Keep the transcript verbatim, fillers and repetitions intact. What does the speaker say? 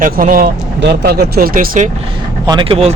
এখনও ধরপাকড় চলতেছে। অনেকে বল।